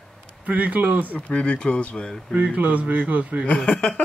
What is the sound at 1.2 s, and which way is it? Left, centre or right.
Speech, left.